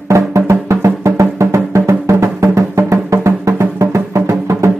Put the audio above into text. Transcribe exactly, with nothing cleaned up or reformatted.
(no speech)